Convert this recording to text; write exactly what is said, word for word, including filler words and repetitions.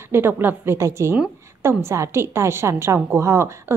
để độc lập về tài chính. Tổng giá trị tài sản ròng của họ ở.